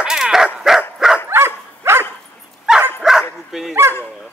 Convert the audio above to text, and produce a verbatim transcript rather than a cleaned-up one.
Vous peinez derrière là.